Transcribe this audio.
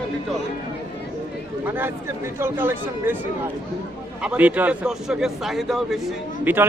Beetle, মানে আজকে beetle collection বেশি ভাই, আবার দর্শকের চাহিদাও বেশি। বিটল।